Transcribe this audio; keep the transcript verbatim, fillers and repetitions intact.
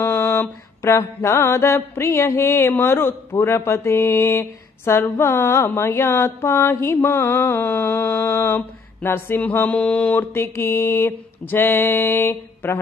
प्रह्लादप्रिय हे मरुत्पुरपते सर्वामयात् पाहि मां. नरसिंहमूर्ति की जय.